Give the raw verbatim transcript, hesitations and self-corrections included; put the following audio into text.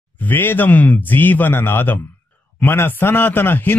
వేదం జీవననాదం. మన సనాతన హిందూ.